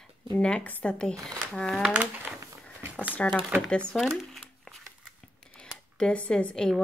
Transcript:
Next that they have, I'll start off with this one. This is a